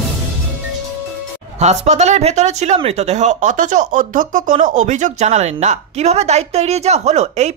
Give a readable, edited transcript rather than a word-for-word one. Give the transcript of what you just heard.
হাসপাতালের ভেতরে ছিল মৃতদেহ, অথচ অধ্যক্ষ কোনো অভিযোগ জানালেন না। কিভাবে দায়িত্ব এড়িয়ে যাওয়া হলো এই